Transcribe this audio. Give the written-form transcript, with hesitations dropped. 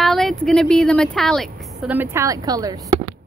Palette's gonna be the metallics, so the metallic colors.